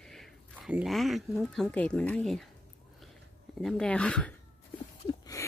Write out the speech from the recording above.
Hành lá ăn không kịp mà nói gì. Đám rau.